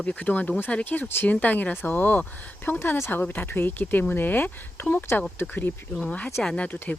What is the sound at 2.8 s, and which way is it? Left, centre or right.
Speech, left.